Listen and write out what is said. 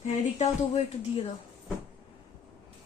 হ্যাঁ, এদিকটাও তবু একটু দিয়ে দাও।